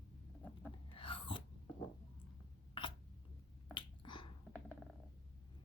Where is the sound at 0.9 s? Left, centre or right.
Left.